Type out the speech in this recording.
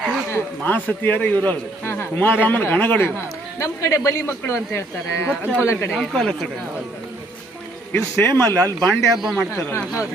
ಮಹಾಸತಿಯರೇ ಇವರವರು, ಕುಮಾರರಾಮನ ಗಣಗಳು ಇವು. ನಮ್ ಕಡೆ ಬಲಿ ಮಕ್ಕಳು ಅಂತ ಹೇಳ್ತಾರೆ ಅಂಕೋಲ ಕಡೆ. ಅಂಕೋಲ ಕಡೆ ಇದು ಸೇಮ್ ಅಲ್ಲ, ಅಲ್ಲಿ ಬಾಂಡೆ ಹಬ್ಬ ಮಾಡ್ತಾರಲ್ಲ. ಹೌದು.